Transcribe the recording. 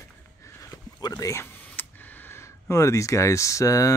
What are they? What are these guys?